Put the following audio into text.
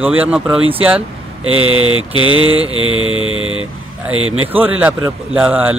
Gobierno provincial que mejore la